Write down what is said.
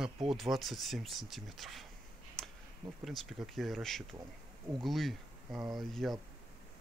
По 27 сантиметров. Ну, в принципе, как я и рассчитывал. Углы я